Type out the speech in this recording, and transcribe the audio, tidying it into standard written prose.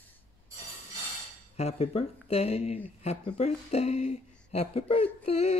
Happy birthday, happy birthday, happy birthday.